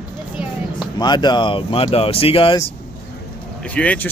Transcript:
The ZRX. My dog, my dog. See, guys, if you're interested.